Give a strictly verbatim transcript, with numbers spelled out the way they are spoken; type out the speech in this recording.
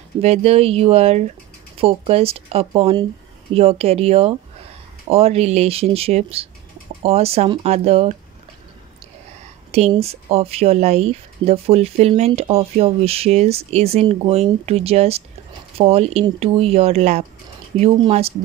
Whether you are focused upon your career or relationships or some other things of your life, the fulfillment of your wishes isn't going to just fall into your lap. You must